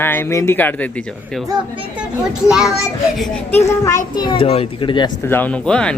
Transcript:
नाही, मेहंदी काढतायत तिच्यावर ते. झोपेतून उठल्यावर तिला माहिती होणार. जवळ तिकडे जास्त जाऊ नको आणि.